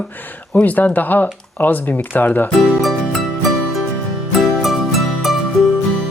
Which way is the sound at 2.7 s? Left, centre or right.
Centre.